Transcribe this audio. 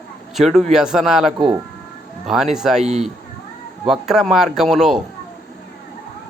చెడు వ్యసనాలకు బానిసాయి వక్ర మార్గములో.